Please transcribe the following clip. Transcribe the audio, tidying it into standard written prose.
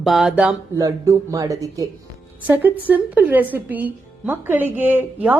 ಬಾದಾಮ್ ಲಡ್ಡು ಮಾಡೋದಿಕ್ಕೆ. ಸಖತ್ simple recipe, ಮಕ್ಕಳಿಗೆ ಯಾವ.